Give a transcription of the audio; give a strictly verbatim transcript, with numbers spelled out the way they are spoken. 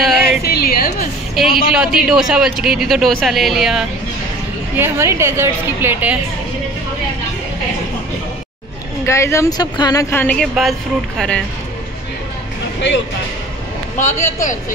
ऐसे लिया है बस। एक इकलौती डोसा बच गई थी तो डोसा ले लिया। ये हमारी डेजर्ट्स की प्लेट है। गाइस हम सब खाना खाने के बाद फ्रूट खा रहे हैं। सही होता है। तो ऐसे।